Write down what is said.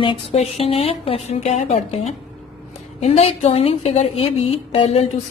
Next question है, question क्या है पढ़ते हैं। In the adjoining figure AB parallel to